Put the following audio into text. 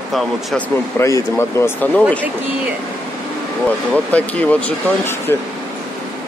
Там вот сейчас мы проедем одну остановочку. Вот такие. Вот такие вот жетончики.